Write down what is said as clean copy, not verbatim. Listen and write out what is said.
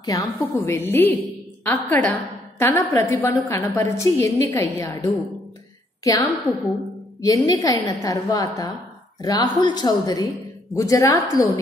క్యాంపుకు వెళ్ళి అక్కడ తన ప్రతిభను కనపరిచి ఎన్నికయ్యాడు. క్యాంపుకు ఎన్నికైన తర్వాత రాహుల్ చౌదరి గుజరాత్లోని.